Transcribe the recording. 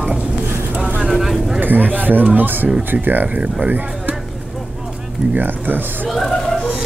Okay, Finn, let's see what you got here, buddy. You got this.